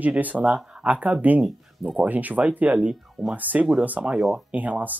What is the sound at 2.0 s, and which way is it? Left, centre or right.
Speech, right.